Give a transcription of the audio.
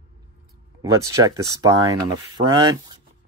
Let's check the spine on the front.